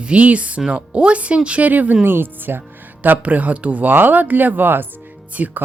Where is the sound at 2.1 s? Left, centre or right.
Right.